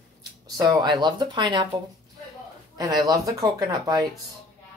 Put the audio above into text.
So I love the pineapple and I love the coconut bites.